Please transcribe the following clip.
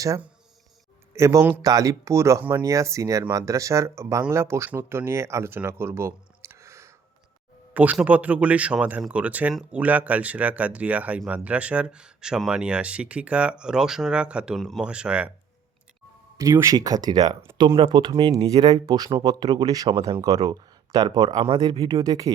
এবং তালিবপুর রহমানিয়া সিনিয়র মাদ্রাসার বাংলা প্রশ্নোত্তর নিয়ে আলোচনা করব। প্রশ্নপত্রগুলির সমাধান করেছেন উলা কালসেরা কাদরিয়া হাই মাদ্রাসার সম্মানীয়া শিক্ষিকা রওশনারা খাতুন মহাশয়া। প্রিয় শিক্ষার্থীরা, তোমরা প্রথমে নিজেরাই প্রশ্নপত্রগুলি সমাধান করো, তারপর আমাদের ভিডিও দেখে।